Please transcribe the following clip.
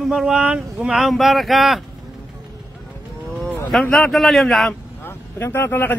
مروان جمعة مباركة. كم طلعت الله اليوم العام؟ كم طلعت الله؟